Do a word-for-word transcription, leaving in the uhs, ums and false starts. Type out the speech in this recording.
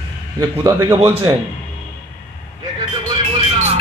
যে কোথা থেকে বলছেন? যেখান থেকে বলি বলি না।